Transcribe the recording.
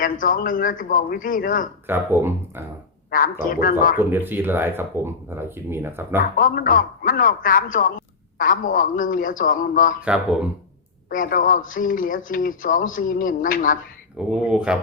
น21แล้วสิบอกวิธีเด้อ ครับผม 37 ขอบคุณ นั่นบ่ ขอบคุณ FC หลายๆครับผมสำหรับคลิปนี้นะครับเนาะ โอ้มันออก32 3ออก1เหลือ2มันบ่ ครับผม 8ออก4เหลือ4 2 4เน้นหนัก โอ้ครับ